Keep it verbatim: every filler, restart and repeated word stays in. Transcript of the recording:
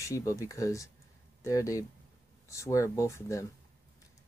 Because there they swear both of them.